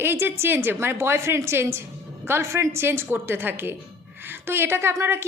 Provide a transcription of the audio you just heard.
এই যে চেঞ্জ, মানে boyfriend change, girlfriend change করতে থাকে, তো এটাকে আপনারা কী